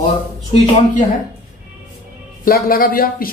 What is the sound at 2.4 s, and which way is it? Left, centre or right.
Speech, left.